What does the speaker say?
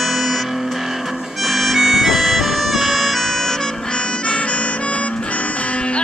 (no speech)